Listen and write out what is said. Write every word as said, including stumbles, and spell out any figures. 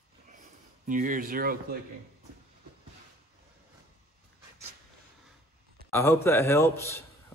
You hear zero clicking. I hope that helps.